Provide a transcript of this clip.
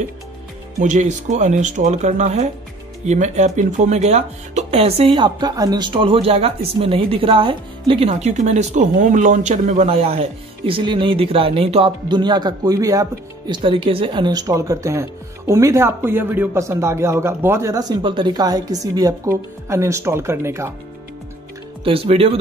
मुझे इसको अनइंस्टॉल करना है। ये मैं ऐप इन्फो में गया तो ऐसे ही आपका अनइंस्टॉल हो जाएगा। इसमें नहीं दिख रहा है, लेकिन हाँ, क्योंकि मैंने इसको होम लॉन्चर में बनाया है इसलिए नहीं दिख रहा है, नहीं तो आप दुनिया का कोई भी ऐप इस तरीके से अनइंस्टॉल करते हैं। उम्मीद है आपको यह वीडियो पसंद आ गया होगा। बहुत ज़्यादा सिंपल तरीका है किसी भी ऐप को अनइंस्टॉल करने का। तो इस वीडियो को